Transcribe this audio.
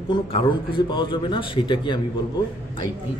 কোনো কারণ খুঁজে পাওয়া যাবে না, সেটাকে আমি বলবো আইপি।